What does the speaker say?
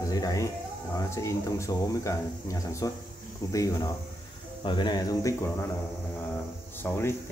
Ở dưới đáy nó sẽ in thông số với cả nhà sản xuất, công ty của nó. Rồi cái này là dung tích của nó là 6 lít.